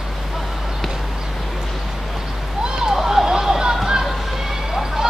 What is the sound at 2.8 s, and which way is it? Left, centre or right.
Vehicle, centre.